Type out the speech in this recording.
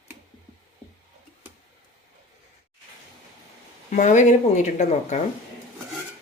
മാവ് എങ്ങനെ പൊങ്ങിയിട്ടുണ്ടോ നോക്കാം.